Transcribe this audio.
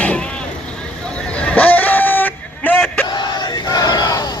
Bharat Mata.